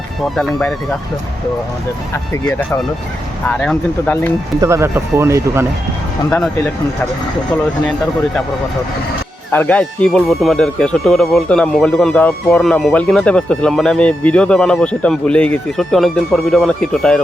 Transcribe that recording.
পর ডার্লিং বাইরে থেকে আসলো, তো আমাদের আজকে গিয়ে দেখা হলো। আর এখন কিন্তু ডার্লিং কিনতে পারবে একটা ফোন এই দোকানে, জানো একটা ইলেকট্রনিক খাবে। তো চলো এখানে এন্টার করি, তারপরে কথা হচ্ছে। আর গাইজ কি বলবো তোমাদেরকে, সত্যি কথা বলতে না মোবাইল দোকান যাওয়ার পর না মোবাইল কেনাতে ব্যস্ত ছিলাম, মানে আমি ভিডিও তো বানাবো সেটা আমি ভুলেই গেছি। সত্যি অনেকদিন পর ভিডিও বানাচ্ছি তো তাই।